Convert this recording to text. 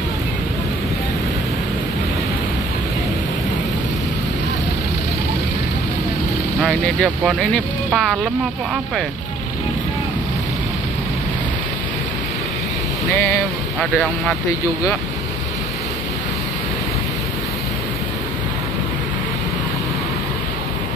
Nah, ini dia pohon ini palem apa apa ya? Ini ada yang mati juga.